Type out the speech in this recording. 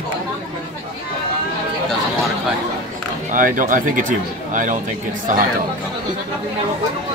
Doesn't want to cut. I don't. I think it's you. I don't think it's the hot dog.